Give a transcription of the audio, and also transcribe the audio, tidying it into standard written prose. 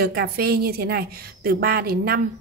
Cà phê như thế này, từ 3 đến 5.